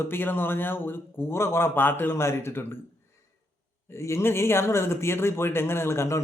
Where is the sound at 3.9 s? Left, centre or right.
Left.